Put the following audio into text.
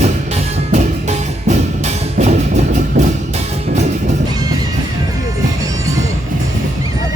(no speech)